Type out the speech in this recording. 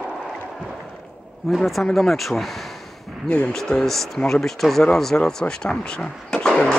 No i wracamy do meczu. Nie wiem, czy to jest, może być to 0-0 coś tam, czy 4.